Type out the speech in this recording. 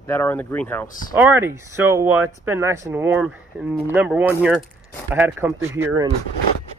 that are in the greenhouse. Alrighty, so it's been nice and warm. And number one here, I had to come through here and